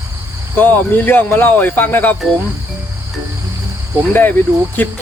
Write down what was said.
ก็มีเรื่องมาเล่าให้ฟังนะครับผม ผมได้ไปดูคลิป